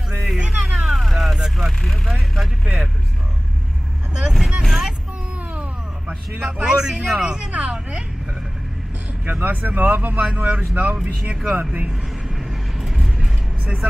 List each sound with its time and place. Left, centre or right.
0.7 s vehicle: centre
4.1 s speech: centre
6.4 s speech: centre
9.2 s speech: right
12.4 s vehicle: centre